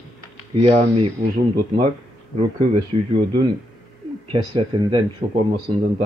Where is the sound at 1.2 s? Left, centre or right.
Right.